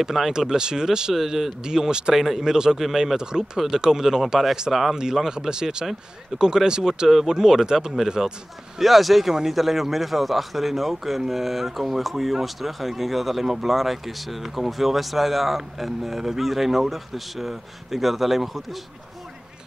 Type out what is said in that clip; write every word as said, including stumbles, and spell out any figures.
Na enkele blessures. Die jongens trainen inmiddels ook weer mee met de groep. Er komen er nog een paar extra aan die langer geblesseerd zijn. De concurrentie wordt, wordt moordend, hè, op het middenveld. Ja, zeker. Maar niet alleen op het middenveld, achterin ook. En uh, er komen weer goede jongens terug. En ik denk dat het alleen maar belangrijk is. Er komen veel wedstrijden aan en uh, we hebben iedereen nodig. Dus uh, ik denk dat het alleen maar goed is.